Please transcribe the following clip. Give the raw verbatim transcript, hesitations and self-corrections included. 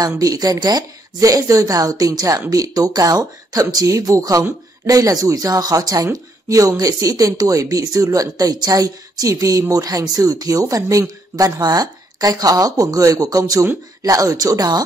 Bị ghen ghét, dễ rơi vào tình trạng bị tố cáo, thậm chí vu khống. Đây là rủi ro khó tránh. Nhiều nghệ sĩ tên tuổi bị dư luận tẩy chay chỉ vì một hành xử thiếu văn minh, văn hóa. Cái khó của người của công chúng là ở chỗ đó.